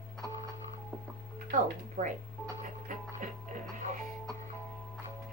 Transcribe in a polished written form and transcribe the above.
Oh, right.